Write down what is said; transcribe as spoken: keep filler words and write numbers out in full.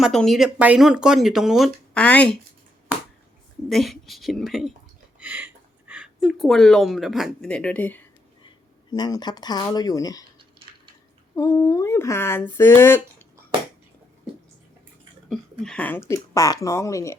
มาตรงนี้ด้วยไปนู่นก้นอยู่ตรงนู้นไป ได้ยินไหม มันกวนลมนะผ่านเนี่ยดูดิ นั่งทับเท้าเราอยู่เนี่ย โอ้ยผ่านศึก หางติดปากน้องเลยเนี่ย